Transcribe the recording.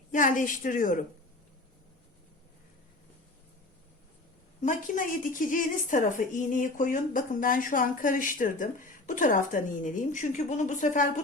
Yerleştiriyorum. Makinayı dikeceğiniz tarafa iğneyi koyun. Bakın ben şu an karıştırdım. Bu taraftan iğneleyeyim. Çünkü bunu bu sefer bu